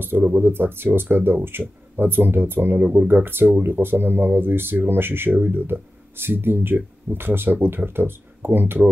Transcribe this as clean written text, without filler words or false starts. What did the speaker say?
სწორება და წაქცევას გადაურჩა. აწონ-დაწონა, როგორ გაქცეულიყო, სანამ მაღაზიის სიღრმეში შევიდოდა. სიდინჯე, უთხრა საკუთარ თავს, კონტროლი.